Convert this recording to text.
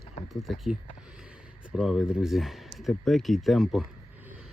Ото такі справи, друзі. Теппекі й Темпо.